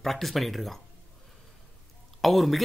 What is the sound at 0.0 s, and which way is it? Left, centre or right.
Speech, centre.